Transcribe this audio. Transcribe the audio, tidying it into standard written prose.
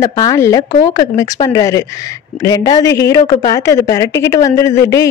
அந்த பாலில் கோக்கை மிக்ஸ் பண்றாரு. ரெண்டாவது ஹீரோக்கு பார்த்து அது பரட்டிக்கிட்டு வந்துடுது.